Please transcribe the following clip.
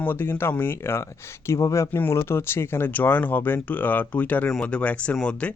মধ্যে কিন্তু আমি কিভাবে আপনি মূলত হচ্ছে এখানে জয়েন হবেন টুইটারের মধ্যে বা এক্সের মধ্যে।